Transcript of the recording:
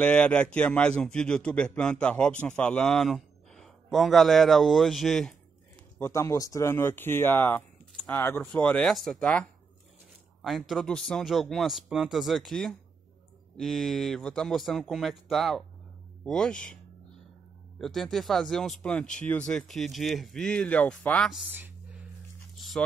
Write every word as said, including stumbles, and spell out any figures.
Galera, aqui é mais um vídeo Youtuber Planta, Robson falando. Bom, galera, hoje vou estar mostrando aqui a, a agrofloresta, tá? A introdução de algumas plantas aqui. E vou estar mostrando como é que tá hoje. Eu tentei fazer uns plantios aqui de ervilha, alface, só